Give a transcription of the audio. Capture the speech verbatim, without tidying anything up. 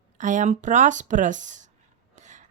I am prosperous.